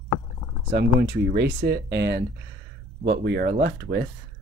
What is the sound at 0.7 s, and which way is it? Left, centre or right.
Speech, right.